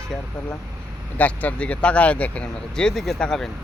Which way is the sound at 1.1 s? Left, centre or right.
Centre.